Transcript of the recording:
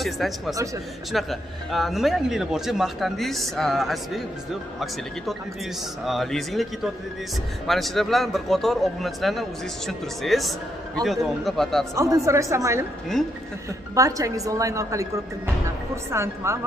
Esdan chiqmasin. Shunaqa. Nima yangiliklar borchi? Maqtandingiz, Azizbek, bizda aksiyalar ketyapti dedingiz, lizinglar ketyapti dedingiz. Mana shular bilan bir qator obunachilarni o'zingiz tushuntirsangiz, video davomida batafsil. Oldin so'rashsam maylimi? Barchangiz onlayn orqali ko'rib turgandan xursandman.